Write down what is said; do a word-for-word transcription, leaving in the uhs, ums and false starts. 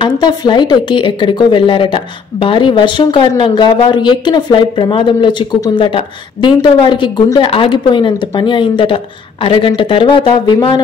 అంతా ఫ్లైట్ ఎక్కి ఎక్కడికో వెళ్లారట. భారీ వర్షం కారణంగా వారు ఎక్కిన ఫ్లైట్ ప్రమాదంలో చిక్కుకుందట. దీంతో వారికి గుండె ఆగిపోయినంత పని అయిందట. అరగంట తర్వాత విమానం.